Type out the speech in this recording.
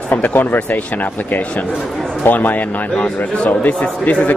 From the conversation application on my N900. So this is a